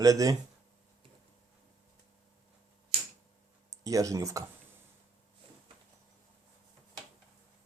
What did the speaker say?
LEDy i jarzeniówka.